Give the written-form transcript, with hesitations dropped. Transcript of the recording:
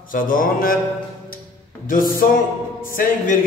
Ça donne 205.